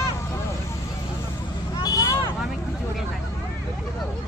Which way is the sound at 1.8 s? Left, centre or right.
Left.